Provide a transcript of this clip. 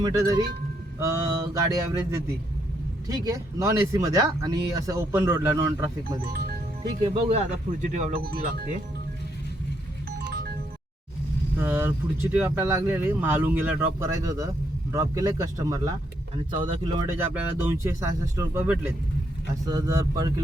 Kilometre तरी गाडी average देते. ठीक आहे, नॉन एसीमध्ये हा, आणि असं ओपन रोडला, नॉन ट्रॅफिकमध्ये. ठीक आहे, बघूया आता पुढची ट्रिप आपल्याला कुठली लागते. तर पुढची ट्रिप आपल्याला लागलेली महालुंगीला ड्रॉप करायचं होतं. ड्रॉप केलं कस्टमरला आणि 14 किलोमीटरचे आपल्याला 266 रुपये भेटलेत. असं जर पर किलो.